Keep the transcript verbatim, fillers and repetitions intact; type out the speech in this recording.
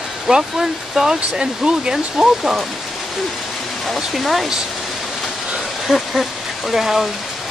Ruffian thugs and hooligans welcome. Hmm, that must be nice. Wonder how.